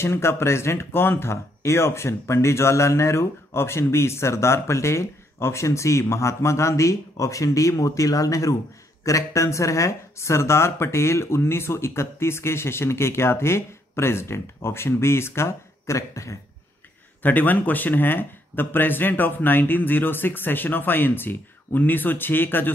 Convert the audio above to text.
का प्रेसिडेंट कौन था? A option Pandit Jawaharlal Nehru, option B Sardar Patel, option C Mahatma Gandhi, option D Motilal Nehru. Correct answer है सरदार पटेल 1931 के session के क्या थे? President. Option B इसका करेक्ट है। 31 क्वेश्चन है, the president of 1906 session of INC, 1906 का जो